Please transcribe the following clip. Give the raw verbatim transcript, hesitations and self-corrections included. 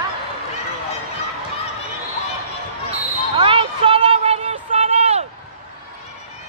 All right, side out right here, side out.